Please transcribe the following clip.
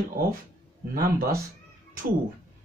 Of numbers 2.